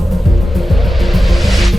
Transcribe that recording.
(no speech)